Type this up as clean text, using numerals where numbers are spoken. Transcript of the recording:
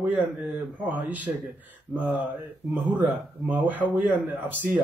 Weeyaan, muxuu ahaa, ii sheege, ma Mahura, ma waxa weeyaan Cabsiya.